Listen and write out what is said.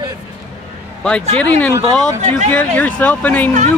By getting involved, you get yourself in a new